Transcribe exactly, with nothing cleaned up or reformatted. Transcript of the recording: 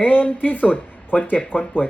นที่สุด คนเจ็บคนป่วย